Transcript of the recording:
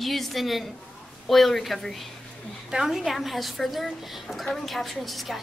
Used in an oil recovery. Boundary Dam has further carbon capture in Saskatchewan.